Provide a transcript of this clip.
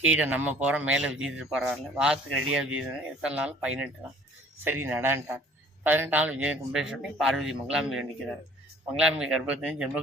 கீழே நம்ம போகிறோம், மேலே விஜயந்திர போகிறாருல வாரத்துக்கு ரெடியாக விஜயந்திரன். எத்தனை நாள்? 18 நாள். சரி நடான்ட்டார். 18 நாள் விஜய் கும்பேஸ்வரன் பண்ணி பார்வதி மங்களாம்பிகை நிற்கிறார். மங்களாம்பிகை கர்ப்பத்தையும் ஜென்ம.